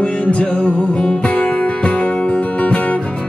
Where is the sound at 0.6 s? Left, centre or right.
Left.